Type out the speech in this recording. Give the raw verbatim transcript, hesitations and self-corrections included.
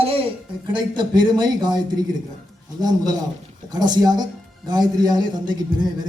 கிடைத்த பெருமை காயத்ரிக்கு இருக்கிறது. அதுதான் முதலாவது. கடைசியாக காயத்ரியாலே தந்தைக்கு பெருமை.